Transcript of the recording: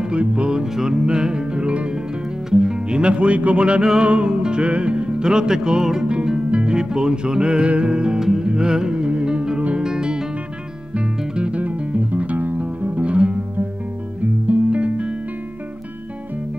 Y poncho negro. Y me fui como la noche, trote corto y poncho negro.